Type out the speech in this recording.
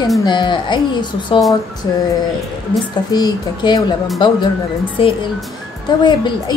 اي صوصات، نسكافيه، كاكاو، لبن بودر، لبن سائل، توابل، اي.